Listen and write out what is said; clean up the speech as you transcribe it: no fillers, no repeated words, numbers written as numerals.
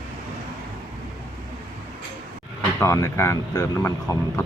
ขั้นตอนในการเติมน้ำมันคอมทด